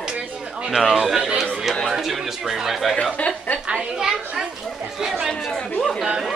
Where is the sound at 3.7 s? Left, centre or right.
Centre.